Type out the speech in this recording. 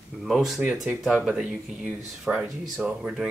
Mostly a TikTok, but that you could use for IG. So we're doing